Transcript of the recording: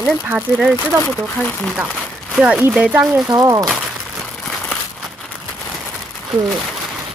바지를 뜯어보도록 하겠습니다. 제가 이 매장에서